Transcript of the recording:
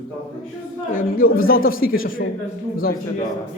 Завтра в скільки часов? Завтра.